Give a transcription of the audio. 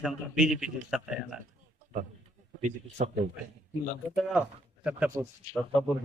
सांगतो, बीजेपीची सत्ता येणार. बीजेपी सत्ता येईल. कोणतं गाव? दत्तापूर. दत्तापूर.